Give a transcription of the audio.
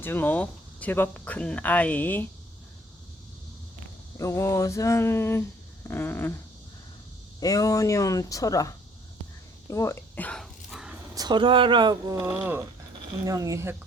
주목 제법 큰 아이. 요것은 에오니움 철화. 이거 철화라고 분명히.